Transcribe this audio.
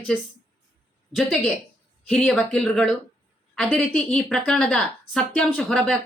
ಜೊತೆಗೆ ಹಿರಿಯ ವಕೀಲರುಗಳು, ಅದೇ ರೀತಿ ಈ ಪ್ರಕರಣದ ಸತ್ಯಾಂಶ.